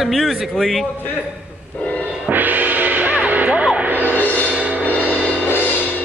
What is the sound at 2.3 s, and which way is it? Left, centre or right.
Music, right.